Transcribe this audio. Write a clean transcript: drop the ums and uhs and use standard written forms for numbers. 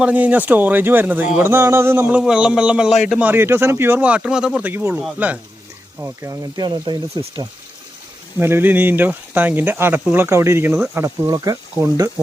പറഞ്ഞു കഴിഞ്ഞാൽ സ്റ്റോറേജ് വരുന്നത്. ഇവിടെ നിന്നാണ് അത് നമ്മൾ വെള്ളം വെള്ളം വെള്ളമായിട്ട് മാറി ഏറ്റവും അവസാനം പ്യുവർ വാട്ടർ മാത്രമേ പുറത്തേക്ക് പോകുള്ളൂ അല്ലേ? ഓക്കെ, അങ്ങനത്തെയാണ് കേട്ടോ അതിന്റെ സിസ്റ്റം. നിലവിൽ ഇനി ഇതിന്റെ ടാങ്കിന്റെ അടപ്പുകളൊക്കെ അവിടെ ഇരിക്കുന്നത്, അടപ്പുകളൊക്കെ കൊണ്ട്.